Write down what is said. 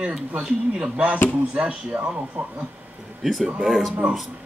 Because you need a bass boost that shit. I don't know fuck. He said bass boost.